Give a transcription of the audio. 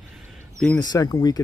Being the second week of